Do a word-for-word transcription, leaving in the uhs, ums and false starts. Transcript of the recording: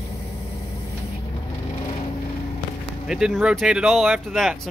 It didn't rotate at all after that. So